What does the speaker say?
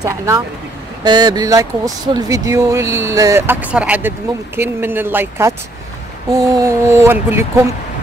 تاعنا ب les likes، وصلوا الفيديو لأكثر عدد ممكن من اللايكات، ونقول لكم.